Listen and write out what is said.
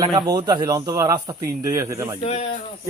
এলাকা বহুত আছিল, অন্তত রাস্তা তিন দুই আছে এটা মাঝে।